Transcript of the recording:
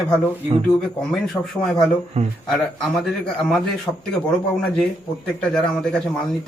ভালো, ইউটিউবে কমেন্ট সবসময় ভালো। আর আমাদের সব থেকে বড় পাওনা যে প্রত্যেকটা যারা আমাদের কাছে মাল নিতে।